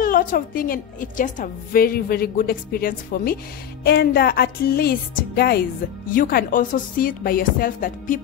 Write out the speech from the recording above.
Lot of thing, and it's just a very, very good experience for me. And at least, guys, you can also see it by yourself that people.